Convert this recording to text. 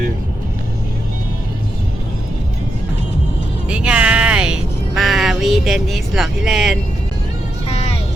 นี่ไง มาวีเดนิสเหรอพี่แลน ใช่